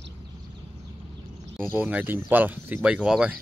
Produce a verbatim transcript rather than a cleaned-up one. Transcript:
បងប្អូនថ្ងៃទីប្រាំពីរទីបីគ្រាប់ហើយ។